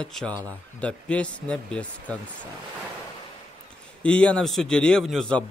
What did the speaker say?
Начала, да песня без конца. И я на всю деревню.